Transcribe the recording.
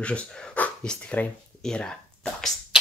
Gražus. Jis tikrai yra toks.